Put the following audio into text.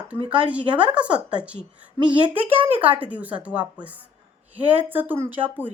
तुम्ही काळजी घ्या बरं का स्वतःची. मी येते की आणि 8 दिवसात वापस. हेच तुमच्या पुरी.